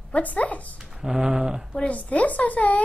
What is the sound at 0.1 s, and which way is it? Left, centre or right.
Speech, left.